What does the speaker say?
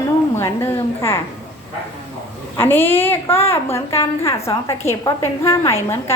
นุ่งเหมือนเดิมค่ะ อันนี้ก็เหมือนกันค่ะสองตะเข็บก็เป็นผ้าใหม่เหมือนกัน